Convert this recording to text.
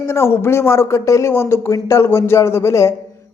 ಇಂದಿನ ಹುಬ್ಬಳ್ಳಿ ಮಾರುಕಟ್ಟೆಯಲ್ಲಿ ಒಂದು ಕ್ವಿಂಟಲ್ ಗೊಂಜಾಳದ ಬೆಲೆ.